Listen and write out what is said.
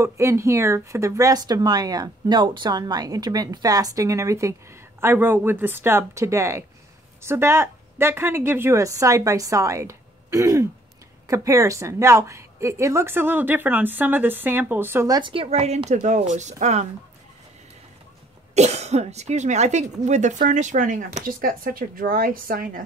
In here for the rest of my notes on my intermittent fasting and everything, I wrote with the Stubb today. So that kind of gives you a side-by-side comparison. Now, it looks a little different on some of the samples, so let's get right into those. Excuse me. I think with the furnace running, I've just got such a dry sinus.